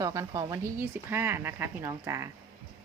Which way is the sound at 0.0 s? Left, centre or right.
Centre.